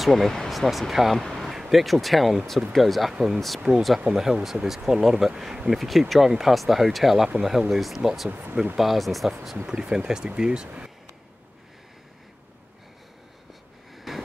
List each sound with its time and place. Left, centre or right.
0.0 s speech: centre
8.3 s speech: right
8.7 s speech: centre
9.7 s speech: centre
13.9 s snort: centre